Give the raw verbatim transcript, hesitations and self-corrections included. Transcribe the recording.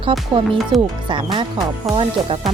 ครอบครัวมีสุข สามารถขอพรเกี่ยวกับความ